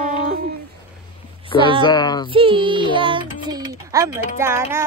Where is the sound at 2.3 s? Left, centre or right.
Centre.